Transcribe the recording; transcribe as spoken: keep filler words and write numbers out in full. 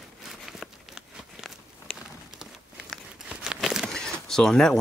So on that one.